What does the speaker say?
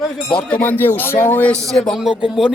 বর্তমান যে উৎসাহ এসছে বঙ্গকুম্ভ।